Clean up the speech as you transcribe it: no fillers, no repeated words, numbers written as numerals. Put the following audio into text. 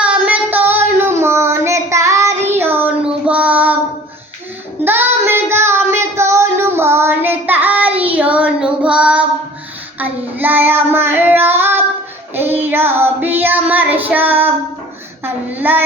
দমে তনু মনে তারি অনুভব, দমে দমে তনু মনে তারি অনুভব। আল্লাহ আমার রব, এই রবই আমার সব। আল্লাহ।